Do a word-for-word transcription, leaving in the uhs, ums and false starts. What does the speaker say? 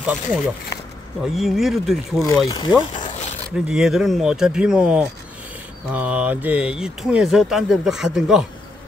갖고 이 위로도 이렇게 올라와 있고요. 그런데 얘들은 뭐 어차피 뭐, 어, 이제 이 통에서 딴 데로 가든가.